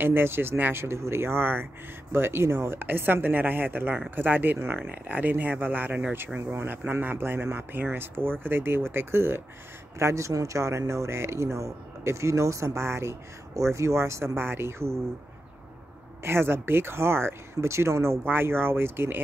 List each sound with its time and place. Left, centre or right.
0.0 s speech: right
9.9 s speech: right
16.3 s speech: right
18.2 s speech: right